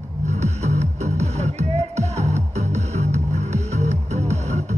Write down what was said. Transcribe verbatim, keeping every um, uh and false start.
Puxa a direita. Isso.